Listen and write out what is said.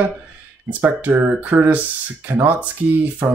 Inspector Curtis Kanotsky from